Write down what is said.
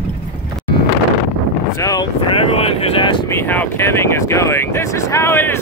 So, for everyone who's asking me how keving is going, this is how it is.